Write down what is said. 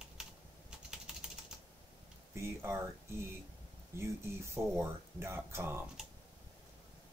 BREUE4.com.